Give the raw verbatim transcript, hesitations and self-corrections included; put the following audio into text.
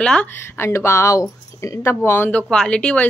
And wow, ఎంత బాగుందో quality wise.